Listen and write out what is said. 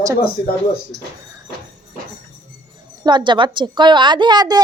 দাদু আসছে, দাদু আসছে। লজ্জা পাচ্ছে। কয় আধে আধে।